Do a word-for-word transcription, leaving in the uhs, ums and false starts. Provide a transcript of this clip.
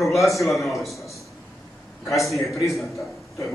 Proglasila neovisnost. Kasnije je priznata. To je